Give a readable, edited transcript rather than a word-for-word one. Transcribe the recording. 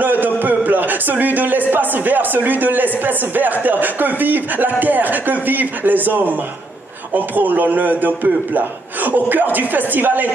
D'un peuple, celui de l'espace vert, celui de l'espèce verte, que vive la terre, que vivent les hommes. On prône l'honneur d'un peuple. Au cœur du festival.